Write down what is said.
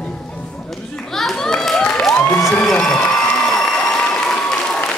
Applaudissez-les bien.